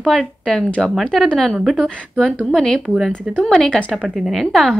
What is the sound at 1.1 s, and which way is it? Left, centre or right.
A woman's voice, centre.